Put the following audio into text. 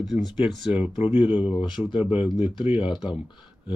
Інспекція провірила, що в тебе не три, а там.